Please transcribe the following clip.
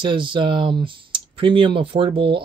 It says premium affordable